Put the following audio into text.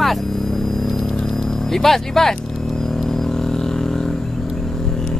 Mas. Libas, libas.